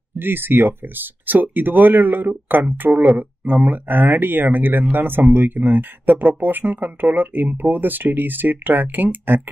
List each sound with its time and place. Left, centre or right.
0.2 s speech: right